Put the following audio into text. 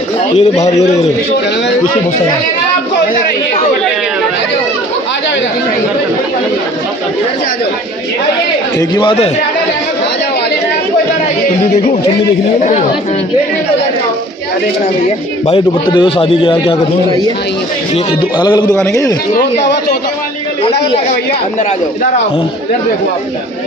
ये रे बाहर, ये रे इसमें बहुत सारा। एक ही बात है। चुन्नी देखो, चुन्नी देखनी है भाई, दुपट्टे दे दो शादी के यार, क्या करते हैं ये अलग अलग दुकान है क्या ये? अंदर आ जाओ, इधर आओ, इधर देखो आप।